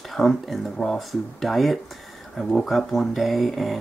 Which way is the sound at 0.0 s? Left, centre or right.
Centre.